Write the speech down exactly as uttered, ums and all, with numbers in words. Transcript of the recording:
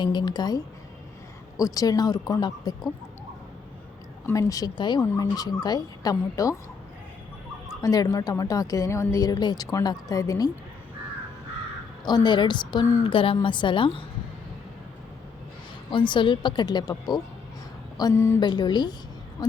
ತೆಂಗಿನಕಾಯಿ, ಹುಚ್ಚೆಳ್ಳನ್ನ ಹುರ್ಕೊಂಡು ಹಾಕಬೇಕು. ಮೆಣಸಿನ್ಕಾಯಿ, ಒಣಮೆಣ್ಸಿನ್ಕಾಯಿ, ಟೊಮೊಟೊ, ಒಂದು ಎರಡು ಮೂರು ಟೊಮೊಟೊ ಹಾಕಿದ್ದೀನಿ. ಒಂದು ಈರುಳ್ಳಿ ಹೆಚ್ಕೊಂಡು ಹಾಕ್ತಾಯಿದ್ದೀನಿ. ಒಂದೆರಡು ಸ್ಪೂನ್ ಗರಂ ಮಸಾಲ, ಒಂದು ಸ್ವಲ್ಪ ಕಡಲೆಪಪ್ಪು, ಒಂದು ಬೆಳ್ಳುಳ್ಳಿ. ಒಂದು.